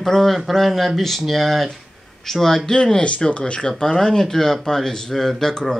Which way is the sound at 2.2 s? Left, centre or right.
Centre.